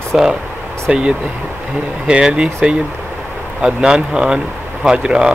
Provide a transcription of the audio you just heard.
Aqsa Sayyid, Hailey Sayyid, Adnan Khan, Hajra.